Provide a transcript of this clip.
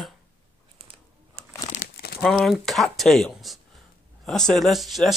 Prawn cocktails. I said, that's